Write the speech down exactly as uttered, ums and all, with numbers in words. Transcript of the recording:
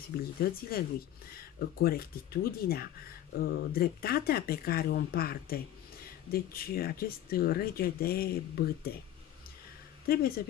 Posibilitățile lui, corectitudinea, dreptatea pe care o împarte. Deci acest rege de bâte. Trebuie să